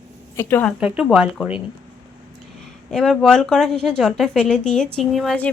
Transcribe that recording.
একটু হালকা একটু বয়েল করে নিই। এবার বয়েল করা শেষে জলটা ফেলে দিয়ে চিংড়ি মাছ যে